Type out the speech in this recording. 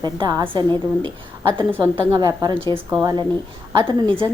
పెద్ద ఆశ అనేది ఉంది. అతను సొంతంగా వ్యాపారం చేసుకోవాలని, అతను నిజంగా.